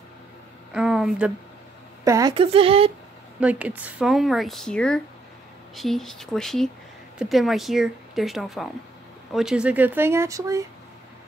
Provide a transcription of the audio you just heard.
The back of the head, like it's foam right here. See, squishy. But then right here, there's no foam, which is a good thing actually.